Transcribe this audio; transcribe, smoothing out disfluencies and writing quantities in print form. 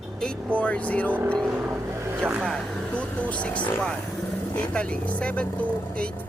8403, Japan 2261, Italy 7284.